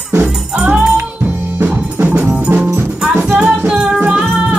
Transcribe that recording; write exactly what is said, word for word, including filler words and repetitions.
Oh, I searched around.